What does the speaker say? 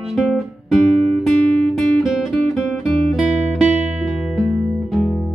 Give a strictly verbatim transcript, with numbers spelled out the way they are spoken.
(no speech)